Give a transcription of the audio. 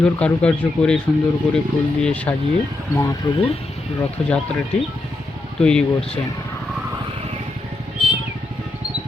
সুন্দর কারুকার্য করে সুন্দর করে ফুল দিয়ে সাজিয়ে মহাপ্রভুর রথযাত্রাটি তৈরি করছেন।